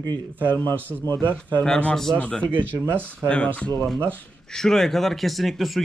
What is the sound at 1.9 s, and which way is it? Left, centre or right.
Speech, centre.